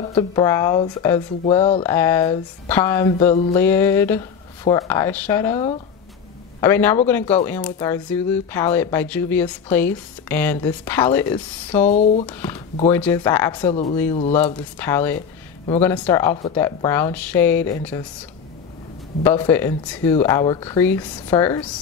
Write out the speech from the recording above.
The brows as well as prime the lid for eyeshadow. All right, now we're gonna go in with our Zulu palette by Juvia's Place, and this palette is so gorgeous. I absolutely love this palette. And we're gonna start off with that brown shade and just buff it into our crease first.